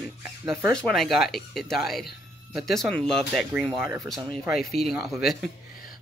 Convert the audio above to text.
The first one I got, it died. But this one loved that green water for some reason, probably feeding off of it.